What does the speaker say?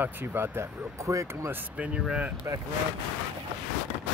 Talk to you about that real quick. I'm gonna spin you back around.